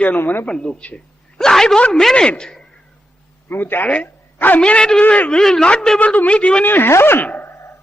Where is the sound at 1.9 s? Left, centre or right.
Centre.